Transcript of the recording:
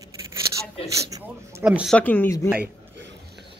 I'm sucking these beans.